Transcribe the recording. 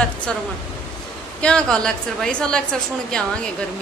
Lecture में। क्या का लेक्चर भाई, ऐसा लेक्चर सुन के आवांगे गर्मी।